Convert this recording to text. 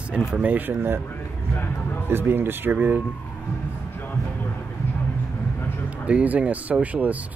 Information that is being distributed. They're using a socialist